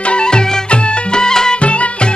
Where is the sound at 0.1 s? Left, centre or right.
Left.